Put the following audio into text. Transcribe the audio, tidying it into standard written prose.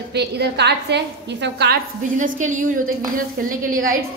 पे इधर कार्ड्स है, ये सब कार्ड्स बिजनेस के लिए यूज होते हैं, बिजनेस खेलने के लिए गाइस।